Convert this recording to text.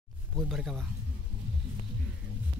बहुत बड़का बा।